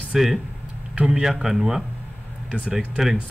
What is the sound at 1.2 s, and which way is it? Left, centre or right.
Speech, centre.